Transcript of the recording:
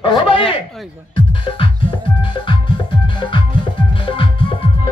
हो बाई.